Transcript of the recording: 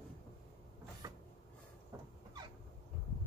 (no speech)